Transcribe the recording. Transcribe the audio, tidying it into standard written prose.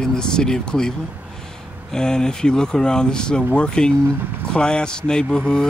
In the city of Cleveland. And if you look around, this is a working class neighborhood.